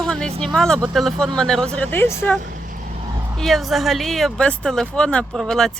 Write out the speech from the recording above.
Не знімала, бо телефон в мене розрядився. І я взагалі без телефона провела.